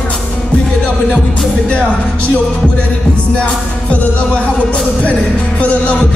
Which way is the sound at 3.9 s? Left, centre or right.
Left.